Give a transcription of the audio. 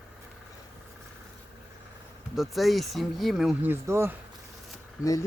До цієї сім'ї ми в гніздо не